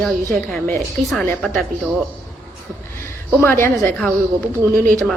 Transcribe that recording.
ရောက်ရွေးချယ်ခံမဲ့ကိစ္စနဲ့ပတ်သက်ပြီးတော့ပုံမှန်120ခါဝေးကိုပူပူနွေးနွေးကျမ။